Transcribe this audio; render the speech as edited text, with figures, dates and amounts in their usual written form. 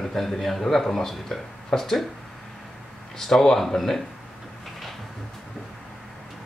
தனித்தனியாங்கிறது அப்புறமா சொல்லித்தரேன். First stove on பண்ணு.